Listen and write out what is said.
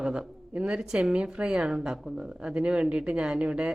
സ്വാഗതം. ഇന്നൊരു ചെമ്മീൻ ഫ്രൈ ആണ് ഉണ്ടാക്കുന്നത്. അതിന് വേണ്ടിയിട്ട് ഞാനിവിടെ